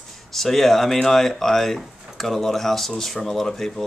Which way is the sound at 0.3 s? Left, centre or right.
Centre.